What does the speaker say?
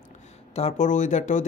তারপর ওয়েদারটাও।